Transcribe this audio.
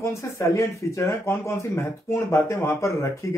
कौन से salient feature हैं, कौन कौन सी महत्वपूर्ण बातें वहां पर रखी।